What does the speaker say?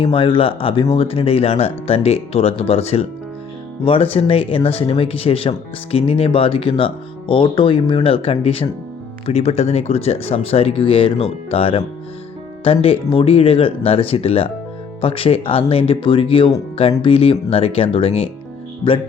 യുമായുള്ള അഭിമുഖത്തിനിടയിലാണ് തന്റെ തുറന്നു പറച്ചിൽ. വടചെന്നൈ എന്ന സിനിമയ്ക്ക് ശേഷം സ്കിന്നിനെ ബാധിക്കുന്ന ഓട്ടോ ഇമ്മ്യൂണൽ കണ്ടീഷൻ പിടിപെട്ടതിനെക്കുറിച്ച് സംസാരിക്കുകയായിരുന്നു താരം. തന്റെ മുടിയിഴകൾ നരച്ചിട്ടില്ല, പക്ഷേ അന്ന് എന്റെ പുരികവും കൺപീലിയും നരയ്ക്കാൻ തുടങ്ങി. ബ്ലഡ്.